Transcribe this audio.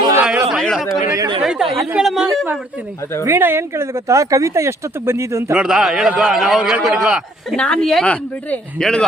ಹೇಳಪ್ಪ, ಹೇಳ, ಹೇಳು, ಹೇಳು. ಕವಿತಾ, ಇಲ್ಲಿ ಕೇಳಮ್ಮ. ವೀಣಾ ಏನ್ ಕೇಳಿದ್ ಗೊತ್ತಾ? ಕವಿತಾ ಎಷ್ಟೊತ್ತಿಗೆ ಬಂದಿದ್ದು ಅಂತ. ನೋಡ್ದಾ, ಹೇಳಿದ್ವಾ ನಾವು ಅವ್ರಿಗೆ ಹೇಳ್ಕೊಟ್ಟಿದ್ವಾ? ನಾನು ಹೇಳ್ತೀನಿ ಬಿಡ್ರಿ. ಹೇಳಿದ್ವಾ?